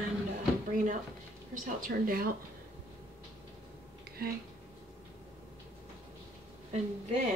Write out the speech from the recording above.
And bring it out. Here's how it turned out. Okay. And then.